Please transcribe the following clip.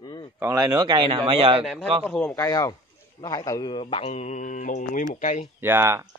Còn lại nửa cây nè, bây giờ này em thấy có thua một cây không? Nó phải từ bằng nguyên một cây. Dạ.